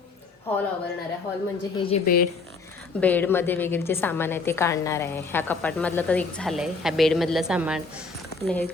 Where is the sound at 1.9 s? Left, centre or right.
Left.